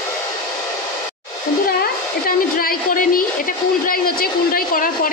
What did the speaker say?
বন্ধুরা, এটা আমি ড্রাই করে নিই। এটা কুল ড্রাই হচ্ছে। কুল ড্রাই করার পরে।